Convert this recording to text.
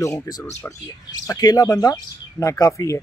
लोगों की ज़रूरत पड़ती है, अकेला बंदा नाकाफ़ी है।